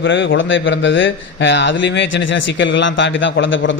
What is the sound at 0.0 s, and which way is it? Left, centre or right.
A man's voice, left.